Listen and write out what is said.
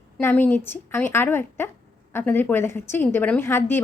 নামিয়ে নিচ্ছি। আমি আরও একটা আপনাদের করে দেখাচ্ছি, কিন্তু এবার আমি হাত দিয়ে।